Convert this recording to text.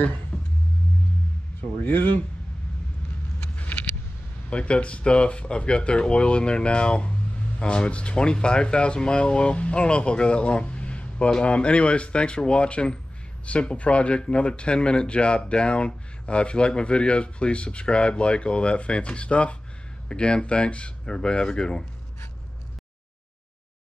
That's what we're using. Like that stuff. I've got their oil in there now. It's 25,000 mile oil. I don't know if I'll go that long. But anyways, thanks for watching. Simple project, another 10-minute job down. If you like my videos, please subscribe, like, all that fancy stuff. Again, thanks. Everybody have a good one.